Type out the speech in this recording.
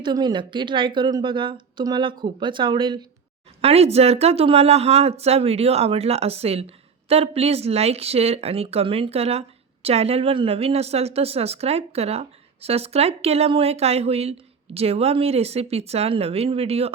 तुम्ही नक्की ट्राय करून बघा, तुम्हाला खूपच आवडेल. आणि जर का तुम्हाला हा आजचा व्हिडिओ आवडला असेल तर please like, share आणि कमेंट करा. चॅनलवर नवीन असाल तर सबस्क्राईब करा. सबस्क्राईब केल्यामुळे काय होईल, जेव्हा मी रेसिपीचा नवीन व्हिडिओ